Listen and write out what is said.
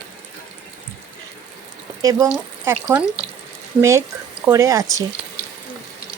এবং এখন মেঘ করে আছে।